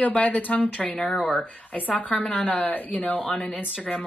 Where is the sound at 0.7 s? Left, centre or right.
Left.